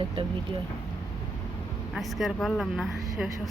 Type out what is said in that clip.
একটা ভিডিও। আজকে আর পারলাম না, শেষ।